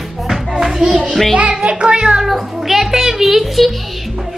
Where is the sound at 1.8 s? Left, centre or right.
Right.